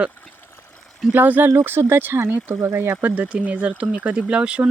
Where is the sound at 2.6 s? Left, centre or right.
Right.